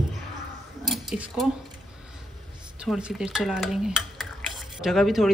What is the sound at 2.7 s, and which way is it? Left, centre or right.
A woman's voice, centre.